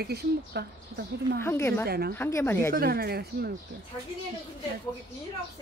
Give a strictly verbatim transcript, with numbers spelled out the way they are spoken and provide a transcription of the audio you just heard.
이렇게 심을까? 나 호두마 한 개만? 한 개만 해야지. 네 거도 하나 내가 심어놓을게. 자기네는 근데 거기 비닐하우스.